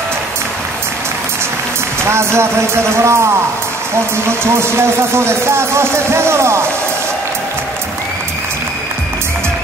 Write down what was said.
まずはといったところ、本人も調子が良さそうです。さあ、そしてペドロ。